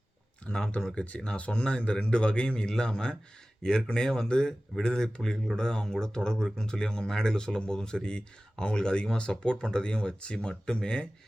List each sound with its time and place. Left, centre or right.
0.4 s speech: left